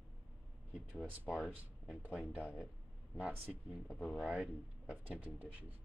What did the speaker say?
Keep to a sparse and plain diet, not seeking a variety of tempting dishes.